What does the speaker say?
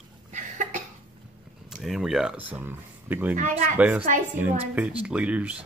And we got some Big League's best innings pitched leaders.